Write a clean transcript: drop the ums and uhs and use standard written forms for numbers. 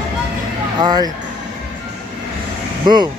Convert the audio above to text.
All right. Boom.